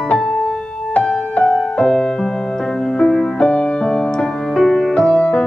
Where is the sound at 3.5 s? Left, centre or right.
Left.